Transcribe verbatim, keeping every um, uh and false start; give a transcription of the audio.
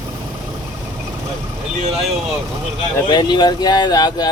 પહેલી વાર આવ્યો, ખબર કાંઈ હોય. पहली बार क्या है आगे।